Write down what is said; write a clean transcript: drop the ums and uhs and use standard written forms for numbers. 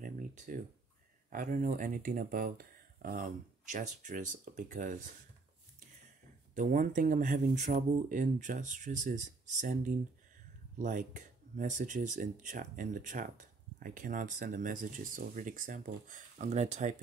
Me too. I don't know anything about Jstris because the one thing I'm having trouble in Jstris is sending like messages in the chat. I cannot send the messages. So for example, I'm gonna type